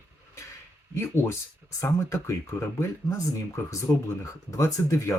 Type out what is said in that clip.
І ось саме такий корабель на знімках, зроблених 29